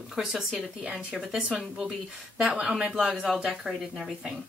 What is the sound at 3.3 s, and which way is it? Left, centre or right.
Speech, centre.